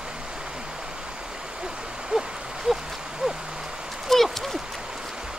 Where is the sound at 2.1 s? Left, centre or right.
Right.